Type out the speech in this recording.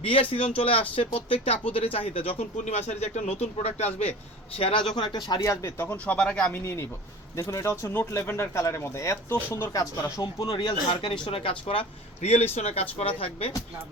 বিয়ের সিজন চলে আসছে, প্রত্যেকটা আপুদের চাহিদা। যখন পূর্ণিমা শাড়ি যে একটা নতুন প্রোডাক্ট আসবে, সেরা যখন একটা শাড়ি আসবে, তখন সবার আগে আমি নিয়ে নিব। দেখুন, এটা হচ্ছে নোট ল্যাভেন্ডার কালারের মধ্যে এত সুন্দর কাজ করা, সম্পূর্ণ রিয়েল ঝাড়খান্ড স্টোনের কাজ করা, রিয়েল স্টোনের কাজ করা থাকবে।